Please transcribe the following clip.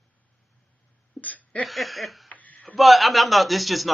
But I mean, I'm not. It's just not.